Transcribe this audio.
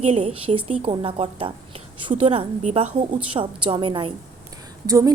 গেলে সেজদিই কন্যাকর্তা, সুতরাং বিবাহ উৎসব জমে নাই। জমিলে।